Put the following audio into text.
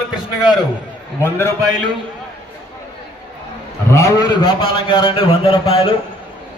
కృష్ణ గారు 100 రూపాయలు. రావూరి గోపాలం గారండి 100 రూపాయలు.